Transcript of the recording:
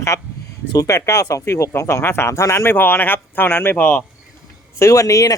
ครับ 0892462253 เท่านั้นไม่พอนะครับ เท่านั้นไม่พอ ซื้อวันนี้นะ